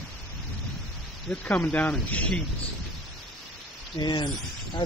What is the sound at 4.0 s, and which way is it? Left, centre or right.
Speech, left.